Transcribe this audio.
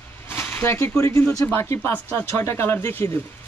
তো এক এক করে কিন্তু হচ্ছে বাকি 5টা 6টা কালার দেখিয়ে দেবো।